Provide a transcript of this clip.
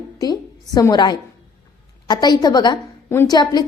ती समोर आहे. आता इथं बघा, उंची आपली.